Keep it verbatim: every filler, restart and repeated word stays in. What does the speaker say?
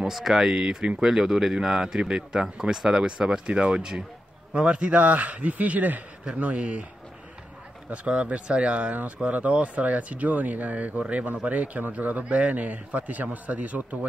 Sky Frinquelli, autore di una tripletta. Com'è stata questa partita oggi? Una partita difficile per noi, la squadra avversaria è una squadra tosta, ragazzi giovani che correvano parecchio, hanno giocato bene, infatti siamo stati sotto quasi.